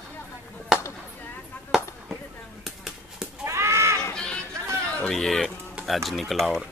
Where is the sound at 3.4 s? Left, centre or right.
Right.